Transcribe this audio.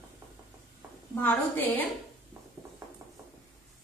ভারতের।